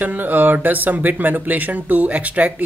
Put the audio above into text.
Does some bit manipulation to extract